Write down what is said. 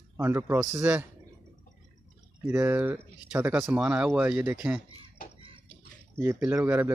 Under process है। इधर छत का सामान आया हुआ है, ये देखें, ये पिलर वगैरह भी।